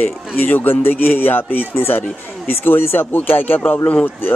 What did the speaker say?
ये जो गंदगी है यहाँ पे इतनी सारी, इसकी वजह से आपको क्या क्या प्रॉब्लम हो?